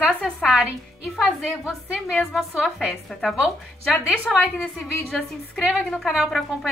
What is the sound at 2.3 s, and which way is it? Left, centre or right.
A woman's voice, centre.